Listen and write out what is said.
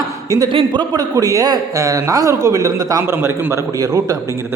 இந்த ட்ரெயின் புறப்படக்கூடிய நாகர்கோவிலிருந்து தாம்பரம் வரைக்கும் வரக்கூடிய ரூட் அப்படிங்கிறது.